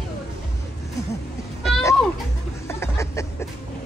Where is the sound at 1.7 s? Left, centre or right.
Centre.